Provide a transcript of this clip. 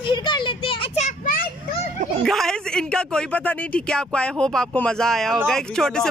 फिर कर लेते हैं। अच्छा, 1 2 3। गाइस इनका कोई पता नहीं, ठीक है। आपको I hope आपको मजा आया होगा। एक छोटे से।